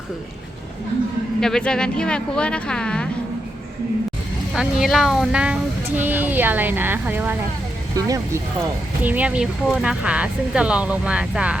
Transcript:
คืน เดี๋ยวไปเจอกันที่แวนคูเวอร์นะคะ ตอนนี้เรานั่งที่อะไรนะเขาเรียกว่าอะไร Premium Eco Premium Eco นะคะ ซึ่งจะรองลงมาจาก